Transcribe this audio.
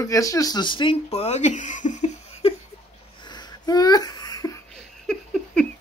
It's just a stink bug.